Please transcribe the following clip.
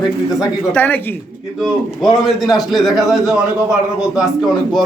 ফ্যাক্টরিতে চাকরি করতাম। তাই নাকি? কিন্তু গরমের দিন আসলে দেখা যায় যে অনেক অপারেটর বলতো আজকে অনেক গরম।